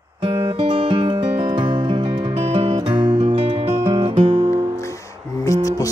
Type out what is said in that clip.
Midt på.